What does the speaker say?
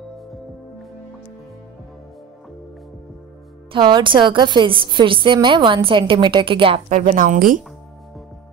Third circle फिर से मैं 1 सेंटीमीटर के गैप पर बनाऊंगी।